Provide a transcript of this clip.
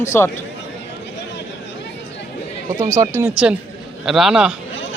Shot, প্রথম শটটি নিচ্ছেন রানা।